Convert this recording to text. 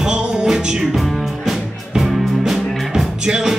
Home with you. Tell